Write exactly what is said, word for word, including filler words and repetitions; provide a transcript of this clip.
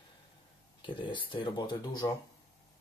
Kiedy jest tej roboty dużo.